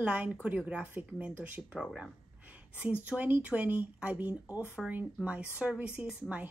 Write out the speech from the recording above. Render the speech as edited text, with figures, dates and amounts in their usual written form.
Online choreographic mentorship program. Since 2020, I've been offering my services, my